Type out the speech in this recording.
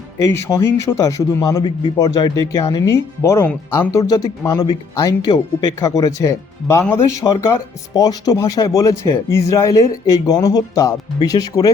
এই সহিংসতা শুধু মানবিক বিপর্যয় ডেকে আনেনি, বরং আন্তর্জাতিক মানবিক আইনকেও উপেক্ষা করেছে। বাংলাদেশ সরকার স্পষ্ট ভাষায় বলেছে, ইসরায়েলের এই গণহত্যা, বিশেষ করে